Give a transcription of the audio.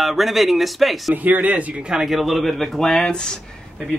renovating this space. And here it is. You can kind of get a little bit of a glance. Maybe